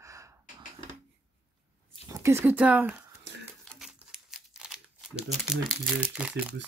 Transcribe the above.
Qu'est-ce que t'as? La personne à qui j'ai acheté ces.